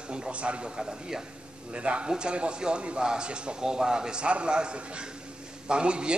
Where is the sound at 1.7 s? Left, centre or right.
Right.